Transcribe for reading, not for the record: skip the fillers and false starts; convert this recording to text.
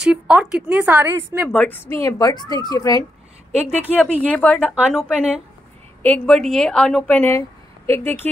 और कितने सारे इसमें बर्ड्स भी हैं। बर्ड्स देखिए फ्रेंड, एक देखिए अभी ये बर्ड अनओपन है, एक बर्ड ये अनओपन है, एक देखिए।